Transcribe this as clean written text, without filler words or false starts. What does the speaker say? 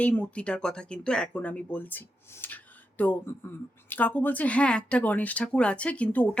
এই মূর্তিটার কথা কিন্তু এখন আমি বলছি। তো কাকু বলছে হ্যাঁ একটা গণেশ ঠাকুর আছে, কিন্তু ওটা